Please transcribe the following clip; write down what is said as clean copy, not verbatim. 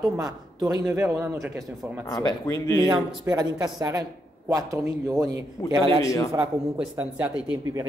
Ma Torino e Verona hanno già chiesto informazioni. Ah, beh, quindi Milan spera di incassare 4 milioni, che era la cifra comunque stanziata ai tempi per